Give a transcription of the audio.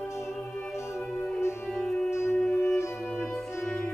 (no speech)